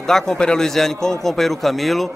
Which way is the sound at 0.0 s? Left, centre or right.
Centre.